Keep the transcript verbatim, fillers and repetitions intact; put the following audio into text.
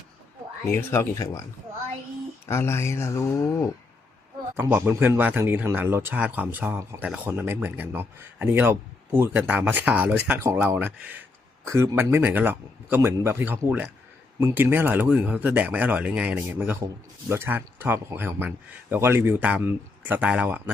นี่ชอบกินไข่หวาน อะไรล่ะลูก ต้องบอกเพื่อนๆว่าทางนี้ทางนั้นรสชาติความชอบของแต่ละคนมันไม่เหมือนกันเนาะ อันนี้เราพูดกันตามภาษารสชาติของเรานะ คือมันไม่เหมือนกันหรอก ก็เหมือนแบบที่เขาพูดแหละ มึงกินไม่อร่อยแล้วคนอื่นเขาจะแดกไม่อร่อยหรือไงอะไรเงี้ย มันก็คงรสชาติชอบของใครของมัน แล้วก็รีวิวตามสไตล์เราอะนะ